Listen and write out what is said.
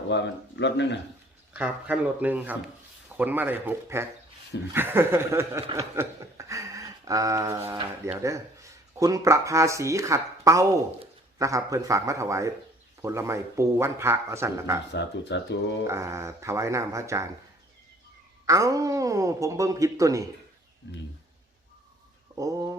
ว่ามันรถนึงน่ะ ครับ คันรถหนึ่งครับ ขนมาได้หกแพ็ค เดี๋ยวเด้อ คุณประภาสีขัดเป้านะครับ เพิ่นฝากมาถวายผลไม้ปู่วันพระว่าซั่นล่ะครับ สาธุ สาธุ ถวายน้ำพระอาจารย์ เอ้า ผมเบิ่งผิดตัวนี้ โอ้